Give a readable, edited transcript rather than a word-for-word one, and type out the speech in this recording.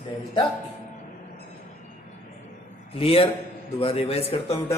Delta E. Clear? दोबारा revise करता हूं बेटा।